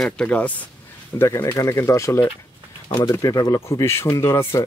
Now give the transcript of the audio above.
একটা গাছ দেখেন, এখানে কিন্তু আসলে আমাদের পেঁপাগুলো খুবই সুন্দর আছে।